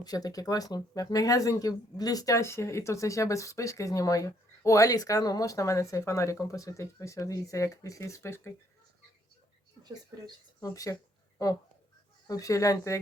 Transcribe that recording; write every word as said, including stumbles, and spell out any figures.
Вообще такі класні, м'ягесенькі, блістящі. І то це ще без вспышки знімаю. О, Аліска, а ну можеш на мене цей фонариком посвітити? Ось, дивіться, як якщо з вспышкою. Сейчас прячется. Вообще. О, вообще гляньте, як.